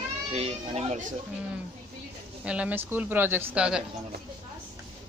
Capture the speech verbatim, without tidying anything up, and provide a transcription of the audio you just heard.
Tree, animals. ம் எல்லாமே school ப்ராஜெக்ட்ஸ்க்காக. Madam.